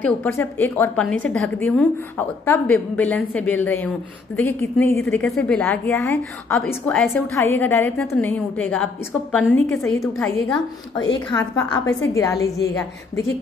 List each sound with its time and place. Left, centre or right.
0.0 s a woman's voice: centre
11.3 s a woman's voice: centre